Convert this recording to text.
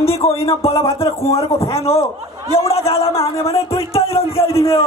हिन्दीको होइन, बलभद्र कुँवरको फ्यान हो। एउटा गालामा हान्यो भने दुईटै रन्काइदिने हो।